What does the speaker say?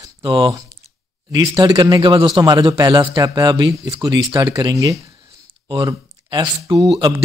तो रीस्टार्ट करने के बाद दोस्तों हमारा जो पहला स्टेप है, अभी इसको रीस्टार्ट करेंगे और F2 अब।